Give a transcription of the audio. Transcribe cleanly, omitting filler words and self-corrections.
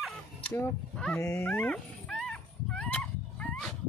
จุ๊บเฮ้ย